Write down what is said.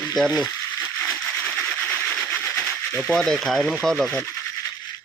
แตนนี่ เดี๋ยวพอได้ขายนำเขาดอกครับ